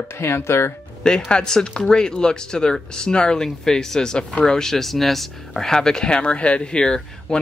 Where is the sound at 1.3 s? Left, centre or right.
Centre.